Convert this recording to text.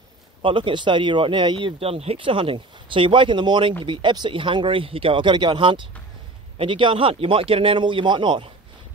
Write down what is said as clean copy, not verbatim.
Like looking at the state of you right now, you've done heaps of hunting. So you wake in the morning, you'll be absolutely hungry, you go, I've got to go and hunt. And you go and hunt. You might get an animal, you might not.